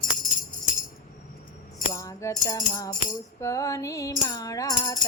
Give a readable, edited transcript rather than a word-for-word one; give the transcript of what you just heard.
સ્વાગતમાં પુષ્પની માળા.